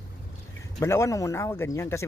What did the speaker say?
Banlawan mo muna, wag ganyan kasi.